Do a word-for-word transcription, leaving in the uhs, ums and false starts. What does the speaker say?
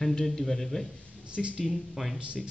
Hundred divided by sixteen point six.